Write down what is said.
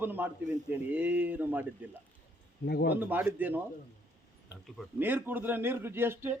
ಮಾಡ್ತೀವಿ ಅಂತೇಳಿ ಏನು ಮಾಡಿದ್ದಿಲ್ಲ. ಒಂದು ಮಾಡಿದ್ದೇನೋ, ನೀರು ಕುಡಿದ್ರೆ ನೀರು GST.